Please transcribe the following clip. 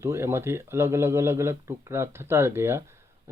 એમાંથી અલગ અલગ અલગ અલગ ટુકડા થતા ગયા.